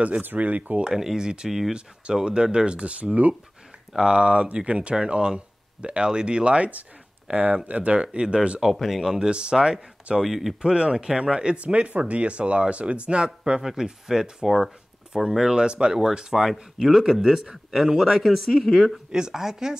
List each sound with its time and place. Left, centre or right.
0.4 s speech: right
0.9 s speech: centre
3.0 s speech: right
3.9 s speech: centre
8.8 s speech: centre
9.3 s speech: right
10.2 s speech: centre
10.6 s speech: right
13.6 s speech: centre
15.5 s speech: right; by 18.9 s centre
19.1 s speech: centre